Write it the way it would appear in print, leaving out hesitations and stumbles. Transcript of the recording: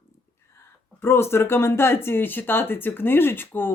Просто рекомендацію читати цю книжечку.